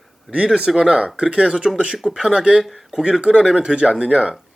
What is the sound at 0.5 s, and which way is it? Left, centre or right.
Speech, right.